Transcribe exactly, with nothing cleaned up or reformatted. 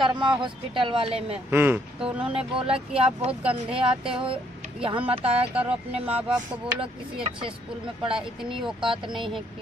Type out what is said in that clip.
Sharma hospital वाले में। हम्म। तो उन्होंने बोला कि आप बहुत गंदे आते हो, यहाँ मत आया करो, अपने माँ बाप को बोलो किसी अच्छे स्कूल में पढ़ा, इतनी औकात नहीं है कि।